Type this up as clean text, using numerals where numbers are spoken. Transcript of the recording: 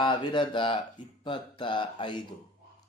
1025.